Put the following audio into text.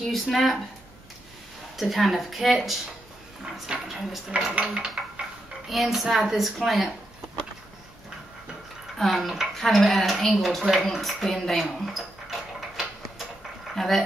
Qsnap to kind of catch. Let's see if I can turn this the right way. Inside this clamp, kind of at an angle to where it won't spin down. Now that